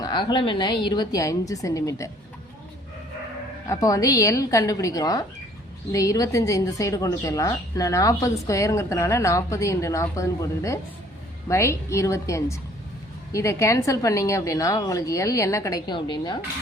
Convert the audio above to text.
அகலம் என்ன? 25 சென்டிமீட்டர். அப்போ வந்து எல் கண்டுபிடிக்கிறோம். இந்த 25 இந்த சைடு கொண்டு போயிடலாம். நான் 40 ஸ்கொயருங்கிறதுனால 40 இன்ட்டு 40ன்னு போட்டுக்கிட்டு பை 25. இதை கேன்சல் பண்ணீங்க அப்படின்னா உங்களுக்கு எல் என்ன கிடைக்கும் அப்படின்னா